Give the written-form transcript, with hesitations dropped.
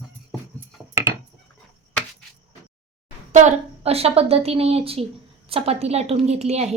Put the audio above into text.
तर अशा पद्धतीने याची चपाती लाटून घेतली आहे.